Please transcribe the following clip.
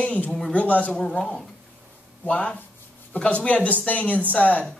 Change when we realize that we're wrong. Why? Because we have this thing inside.